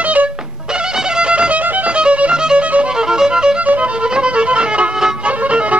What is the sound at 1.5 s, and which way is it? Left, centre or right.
Music, right.